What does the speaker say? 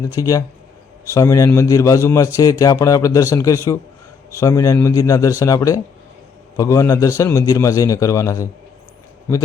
નથી ગયા. સ્વામિનારાયણ મંદિર બાજુમાં જ છે, ત્યાં પણ આપણે દર્શન કરીશું. સ્વામિનારાયણ મંદિરના દર્શન આપણે ભગવાનના દર્શન મંદિરમાં જઈને કરવાના છે. મિત્રો.